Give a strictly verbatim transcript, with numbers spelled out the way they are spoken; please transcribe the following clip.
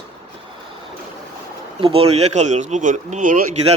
Bu boruyu yakalıyoruz. Bu, bu boru gider.